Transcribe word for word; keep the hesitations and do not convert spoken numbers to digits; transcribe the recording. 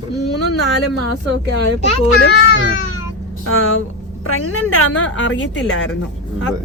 മൂന്നും നാലും മാസമൊക്കെ ആയപ്പോ പോലും പ്രഗ്നന്റ് ആന്ന് അറിയത്തില്ലായിരുന്നു.